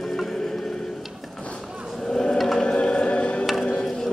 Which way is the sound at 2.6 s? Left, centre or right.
Left.